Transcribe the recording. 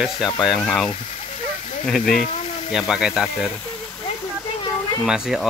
Siapa yang mau? Ini yang pakai cadar masih.